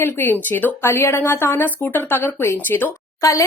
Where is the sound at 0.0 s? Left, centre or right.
Left.